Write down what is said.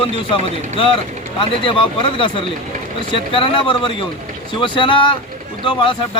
2 दिवसामध्ये जर कांद्याचे भाव परत घसरले तर शेतकऱ्यांना बरोबर घेऊन शिवसेना उद्धव बाळासाहेब.